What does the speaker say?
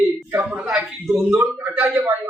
का मला अशी दोन दोन टाटा जेवायला.